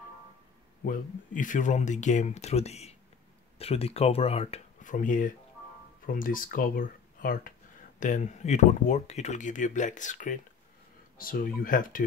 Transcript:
Well, if you run the game through the cover art from here, from this cover art, then it won't work. It will give you a black screen. So you have to.